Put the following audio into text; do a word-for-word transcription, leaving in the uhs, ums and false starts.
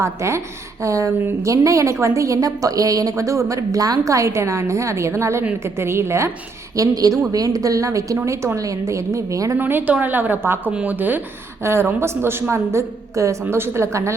பார்த்தேன். என்ன எனக்கு வந்து என்ன எனக்கு வந்து ஒரு மாதிரி பிளாங்க் ஆகிட்டேன் நான். அது எதனாலன்னு எனக்கு தெரியல. எந் எதுவும் வேண்டுதல்லாம் வைக்கணுன்னே தோணலை, எந்த எதுவுமே வேண்டணுன்னே தோணலை. அவரை பார்க்கும்போது ரொம்ப சந்தோஷமாக இருந்து சந்தோஷத்தில் கண்ணெல்லாம்.